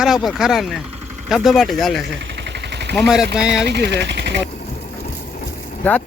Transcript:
ખરા ઉપર ખરા ને ધબધબાટી ચાલે છે. મમારાત અહીંયા આવી ગયું છે. રાત.